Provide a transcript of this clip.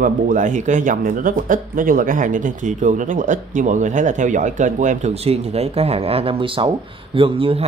Mà bù lại thì cái dòng này nó rất là ít, nói chung là cái hàng này trên thị trường nó rất là ít. Như mọi người thấy là theo dõi kênh của em thường xuyên thì thấy cái hàng A56 gần như.